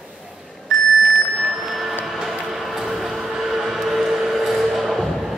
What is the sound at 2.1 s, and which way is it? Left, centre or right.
Music, centre.